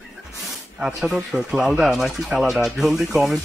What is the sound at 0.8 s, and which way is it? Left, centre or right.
Speech, centre.